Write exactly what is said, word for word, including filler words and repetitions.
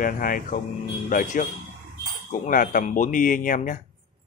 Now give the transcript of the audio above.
hai không đời trước, cũng là tầm bốn i anh em nhé.